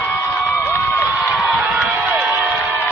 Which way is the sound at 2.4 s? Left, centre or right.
Right.